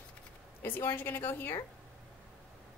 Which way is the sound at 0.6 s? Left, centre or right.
Left.